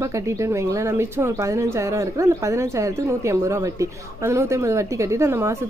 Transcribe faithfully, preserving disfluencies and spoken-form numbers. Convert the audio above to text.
கட்டிட்டேன்னு வைங்களேன், நான் மிச்சம் ஒரு பதினஞ்சாயிரம் இருக்குது. அந்த பதினஞ்சாயிரத்துக்கு நூற்றி ஐம்பது ரூபா வட்டி. அந்த நூற்றி ஐம்பது வட்டி கட்டிட்டு அந்த மாதத்துக்கு.